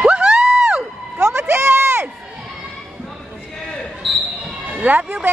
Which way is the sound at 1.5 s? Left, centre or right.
Right.